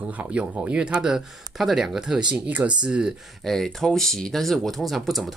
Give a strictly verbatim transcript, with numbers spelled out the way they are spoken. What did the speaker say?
很好用吼，因为它的它的两个特性，一个是诶、欸、偷袭，但是我通常不怎么。